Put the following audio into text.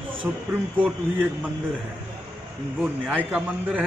Supreme court भी एक मंदिर है, वो न्याय का मंदिर है।